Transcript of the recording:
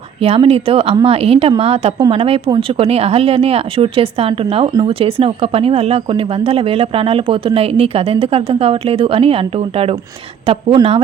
యామినితో, అమ్మ ఏంటమ్మా తప్పు మన వైపు ఉంచుకొని అహల్యని షూట్ చేస్తా అంటున్నావు, నువ్వు చేసిన ఒక్క పని వల్ల కొన్ని వందల వేల ప్రాణాలు పోతున్నాయి, నీకు అదెందుకు అర్థం కావట్లేదు అని అంటూ ఉంటాడు. తప్పు నా